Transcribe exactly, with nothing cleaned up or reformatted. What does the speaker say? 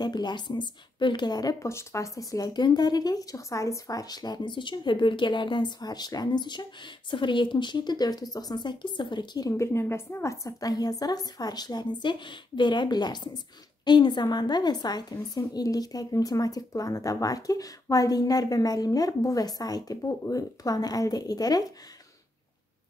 Bilərsiniz. Bölgələrə poçt vasitəsilə göndəririk. Çoxsaylı sifarişləriniz üçün və bölgələrdən sifarişləriniz üçün sıfır yetmiş yeddi dörd yüz doxsan səkkiz sıfır iki iyirmi bir nömrəsinə WhatsApp-dan yazaraq sifarişlərinizi verə bilərsiniz. Eyni zamanda vəsaitimizin illik təqvim tematik planı da var ki, valideynlər və müəllimlər bu vəsaiti, bu planı əldə edərək